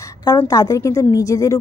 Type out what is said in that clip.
কারণ তাদের কিন্তু নিজেদের।